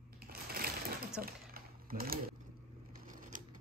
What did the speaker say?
It's okay.